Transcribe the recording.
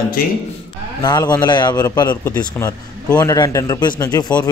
నుంచి 450 రూపాయల వరకు తీసుకున్నారు. 210 రూపీస్ నుంచి 4.